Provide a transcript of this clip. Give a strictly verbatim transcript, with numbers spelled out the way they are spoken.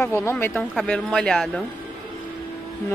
Por favor, não metam um cabelo molhado.